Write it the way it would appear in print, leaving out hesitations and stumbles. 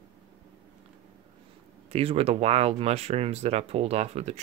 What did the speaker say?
These were the wild mushrooms that I pulled off of the